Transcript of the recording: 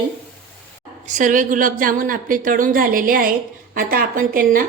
सर्व गुलाबजामुन आपले तळून झालेले आहेत. आता आपण त्यांना